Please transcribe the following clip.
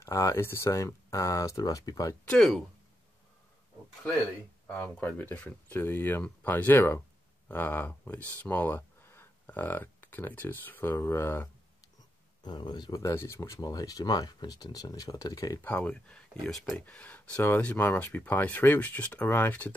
is the same as the Raspberry Pi 2. Well, clearly, quite a bit different to the PiZero, with its smaller connectors for theirs. It's much smaller HDMI, for instance, and it's got a dedicated power USB. So this is my Raspberry Pi 3, which just arrived today.